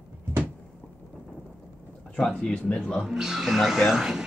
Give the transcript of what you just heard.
I tried to use Midler in that game.